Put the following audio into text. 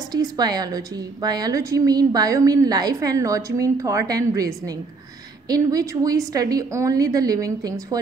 First is biology. Biology mean bio mean life and logy mean thought and reasoning, in which we study only the living things. For